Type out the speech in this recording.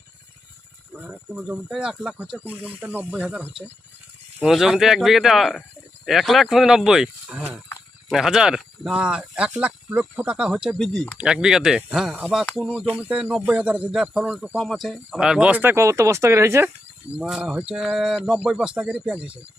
কোনো জমিতে 1 লাখ হচ্ছে, কোনো জমিতে 90,000 হচ্ছে। কোনো জমিতে এক বিঘাতে 1 লাখ, কোনো 90? হ্যাঁ। না, হাজার? না, 1 লাখ লক্ষ টাকা হচ্ছে বিঘি। এক বিঘাতে? হ্যাঁ, আবার কোনো জমিতে 90,000 আছে, যার ফলন একটু কম আছে। আবার আর বস্তা কত বস্তা করে হয়েছে? হচ্ছে 90 বস্তা করে পেঁয়াজ হয়েছে।